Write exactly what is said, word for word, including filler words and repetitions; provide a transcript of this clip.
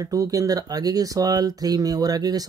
To के अंदर आगे के सवाल, थ्री में और आगे के।